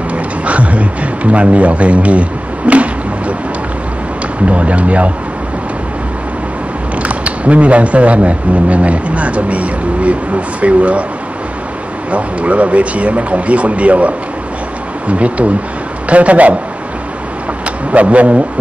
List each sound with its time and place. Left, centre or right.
0.5 s speech: right
4.5 s speech: right
7.0 s speech: right
12.1 s speech: right
17.9 s speech: right